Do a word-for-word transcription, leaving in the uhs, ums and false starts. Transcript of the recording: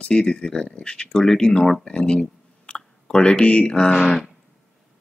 See, this is H D quality, not any quality. Uh,